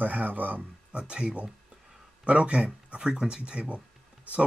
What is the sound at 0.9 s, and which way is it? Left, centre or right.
Speech, right.